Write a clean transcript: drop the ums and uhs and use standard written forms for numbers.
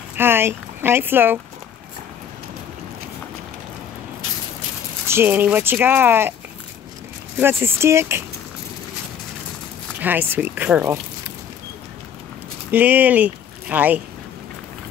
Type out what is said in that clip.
Hi. Hi, Flo. Jenny, what you got? You got the stick? Hi, sweet curl. Lily. Hi.